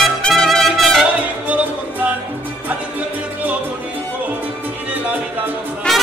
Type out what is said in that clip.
Y me voy por Ocotlán a desviar mi Atotonilco y de la vida gozar.